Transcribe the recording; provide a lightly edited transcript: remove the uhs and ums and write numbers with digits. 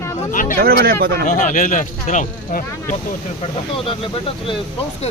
శబరిమల పోతాను. లేదు లేదు, శ్రీరామ్. దాంట్లో పెట్టచ్చు.